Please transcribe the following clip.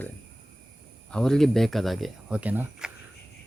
ಅವರಿಗೆ ಬೇಕಾದಾಗೆ, ಓಕೆನಾ?